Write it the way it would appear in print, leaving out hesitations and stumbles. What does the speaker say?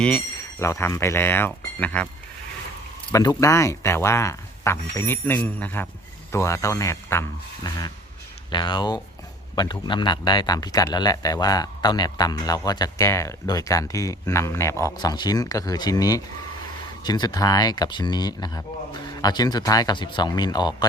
นี้เราทำไปแล้วนะครับ บรรทุกได้แต่ว่าต่ำไปนิดนึงนะครับ ตัวเต้าแหนบต่ำนะฮะ แล้วบรรทุกน้ำหนักได้ตามพิกัดแล้วแหละ แต่ว่าเต้าแหนบต่ำเราก็จะแก้โดยการที่นำแหนบออก 2 ชิ้นก็คือชิ้นนี้ ชิ้นสุดท้ายกับชิ้นนี้นะครับ เอาชิ้นสุดท้ายกับ 12 มิลออกก็